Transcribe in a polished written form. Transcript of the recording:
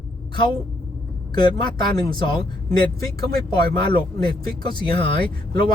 เขา เกิดมาตรา12 Netflix เขาไม่ปล่อยมาหรอก Netflix เขาเสียหายระวัง